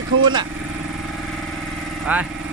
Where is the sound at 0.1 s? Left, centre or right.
Right.